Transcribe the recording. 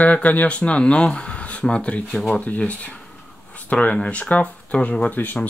Конечно, но смотрите, вот есть встроенный шкаф, тоже в отличном